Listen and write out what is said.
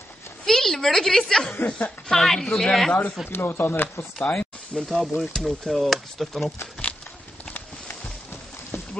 Filmer du, Christian? Det er ikke noe problem der, du får ikke lov å ta den rett på stein. Men ta og bruk noe til å støtte den opp.